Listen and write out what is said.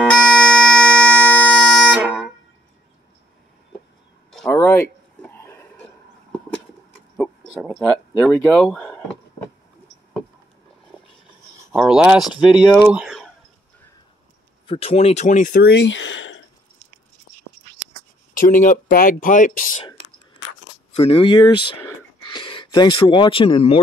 All right. Oh, sorry about that. There we go. Our last video for 2023. Tuning up bagpipes for New Year's. Thanks for watching, and more.